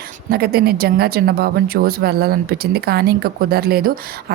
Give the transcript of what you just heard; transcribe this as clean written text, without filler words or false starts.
నాకైతే నిజంగా చిన్న బాబుని చూసి వెళ్ళాలనిపించింది, కానీ ఇంకా కుదరలేదు.